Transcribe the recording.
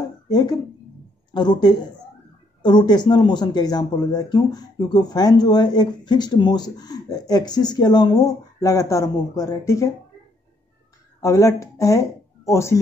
एक rotational motion के example हो जाएगा। क्यों? क्योंकि फैन जो है एक fixed motion axis के अलोंग वो लगातार मूव कर रहा है, ठीक है। अगला है।